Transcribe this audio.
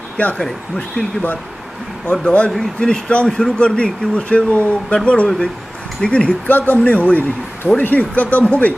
क्या करें, मुश्किल की बात। और दवा इतनी स्ट्रांग शुरू कर दी कि उससे वो गड़बड़ हो गई, लेकिन हिक्का कम नहीं हो रही थी, थोड़ी सी हिक्का कम हो गई।